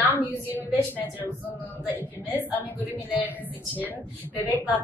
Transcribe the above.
Tam 125 metre uzunluğunda ipimiz amigurumilerimiz için, bebek.